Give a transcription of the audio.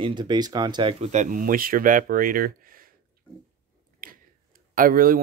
Into base contact with that moisture evaporator. I really